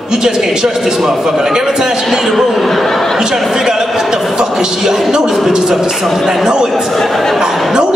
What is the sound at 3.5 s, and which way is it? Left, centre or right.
A man's voice, centre.